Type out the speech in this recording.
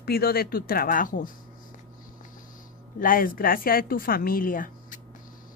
Despido de tu trabajo, la desgracia de tu familia.